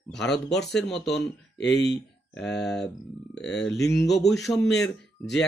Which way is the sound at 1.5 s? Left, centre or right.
Left.